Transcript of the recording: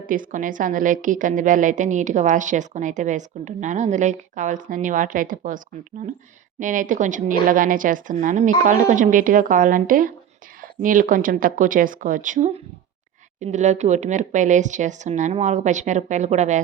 తీసుకునేసి అందులోకి కందిబ్యాళ్ళు అయితే నీట్గా వాష్ చేసుకొని అయితే వేసుకుంటున్నాను. అందులోకి కావాల్సినన్ని వాటర్ అయితే పోసుకుంటున్నాను. నేనైతే కొంచెం నీళ్ళగానే చేస్తున్నాను. మీకు కావాలంటే కొంచెం గట్టిగా కావాలంటే నీళ్ళు కొంచెం తక్కువ చేసుకోవచ్చు. ఇందులోకి ఒట్టిమిరపకాయలు వేసి చేస్తున్నాను. మామూలుగా పచ్చిమిరపకాయలు కూడా.